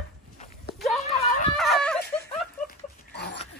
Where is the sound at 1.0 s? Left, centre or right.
Centre.